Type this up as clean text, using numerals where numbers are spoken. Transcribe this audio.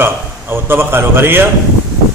أو الطبقة الوبرية.